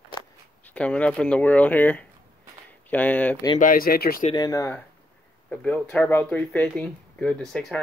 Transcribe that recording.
It's coming up in the world here. If anybody's interested in a built turbo 350, good to 600.